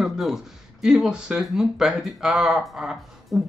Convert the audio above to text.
Meu Deus. E você não perde o